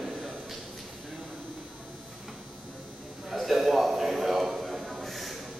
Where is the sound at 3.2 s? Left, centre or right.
Centre.